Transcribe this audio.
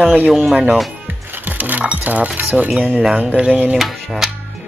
Yung manok top. So, iyan lang. Gaganyanin mo siya.